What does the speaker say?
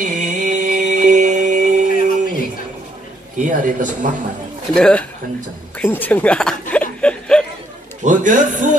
Ki ari tos mah. Aduh. Kenceng. Kenceng. وقفوا.